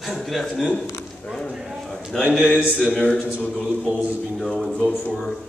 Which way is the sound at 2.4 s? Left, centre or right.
Centre.